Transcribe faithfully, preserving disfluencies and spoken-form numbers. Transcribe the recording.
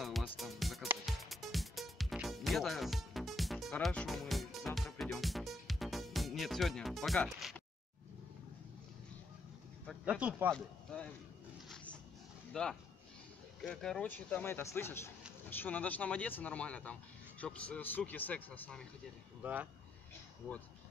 У вас там заказать? Нет, а... Хорошо, мы завтра придем. Нет, сегодня. Пока. Так, да тут падай. Да. Да. Короче, там это, слышишь? Что, надо ж нам одеться нормально там, чтоб суки секса с нами хотели. Да. Вот.